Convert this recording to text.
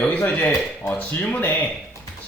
여기서 이제 질문에.